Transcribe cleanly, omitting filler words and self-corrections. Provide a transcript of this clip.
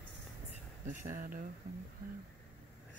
The shadow from cloud.